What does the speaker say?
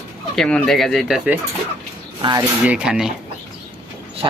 কেমন দেখা যাইতাছে। আর এই যে এখানে।